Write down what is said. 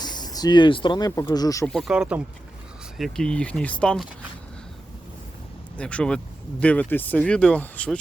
З цієї сторони покажу, що по картам, який їхній стан. Якщо ви дивитесь це відео, швидше.